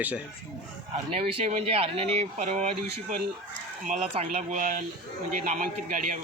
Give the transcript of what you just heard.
हरण्याविषयी म्हणजे हरण्याने परवा दिवशी पण मला चांगला गुलाल, म्हणजे नामांकित गाडी.